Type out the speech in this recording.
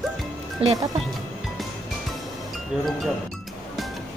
Lihat apa? Jarum jam.